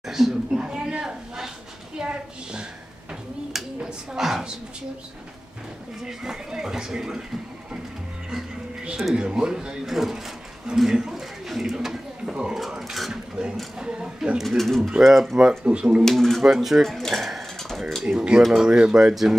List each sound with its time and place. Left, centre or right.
0.0 s speech: centre
0.6 s a sound: centre
6.0 s a sound: centre
8.9 s speech: centre
10.8 s a sound: centre
12.6 s sewing machine: centre
13.1 s a sound: centre
14.4 s pigeon: centre
15.0 s speech: centre
15.6 s speech: right
16.0 s speech: centre
18.5 s speech: centre